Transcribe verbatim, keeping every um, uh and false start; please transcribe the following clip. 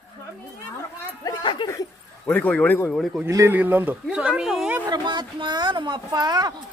ಒಳಿಕೋಗಿ, ಒಳಿಕೋಗಿ, ಒಳಿಕೋಗಿ. ಇಲ್ಲಿ, ಇಲ್ಲಿ, ಇಲ್ಲೊಂದು. ಸ್ವಾಮಿ ಪರಮಾತ್ಮ, ನಮ್ಮಪ್ಪ.